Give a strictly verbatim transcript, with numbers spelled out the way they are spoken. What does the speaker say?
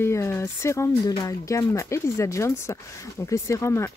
Les euh, sérums de la gamme Eliza Jones. Donc les sérums.